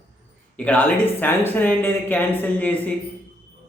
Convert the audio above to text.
ఇక్కడ already sanction అయ్యేది cancel చేసి.